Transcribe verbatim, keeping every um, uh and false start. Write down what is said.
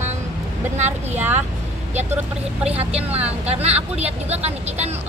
Benar iya, ya turut prihatin lah, karena aku lihat juga kan Niki kan.